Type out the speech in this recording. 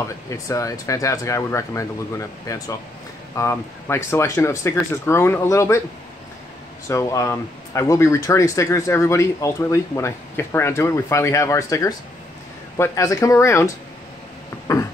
It. It's fantastic. I would recommend the Laguna bandsaw. My selection of stickers has grown a little bit, so I will be returning stickers to everybody ultimately when I get around to it. We finally have our stickers. But as I come around,